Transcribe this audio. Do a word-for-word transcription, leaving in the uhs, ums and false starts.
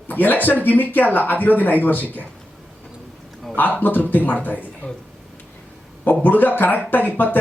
Election ಗಿಮಿಕ್ಕೆ ಅಲ್ಲ, ಅದಿರೋದಿನ ಐದು ವರ್ಷಕ್ಕೆ ಆತ್ಮತೃಪ್ತಿಗೆ ಮಾಡ್ತಾ ಇದ್ದೀನಿ. ಒಬ್ಬ ಹುಡುಗ ಕರೆಕ್ಟಾಗಿ ಇಪ್ಪತ್ತೆರಡು.